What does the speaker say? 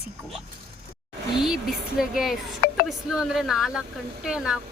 ಸಿಗುವ. ಈ ಬಿಸಿಲಿಗೆ ಎಷ್ಟು ಬಿಸಿಲು ಅಂದರೆ 4 ಗಂಟೆ 4.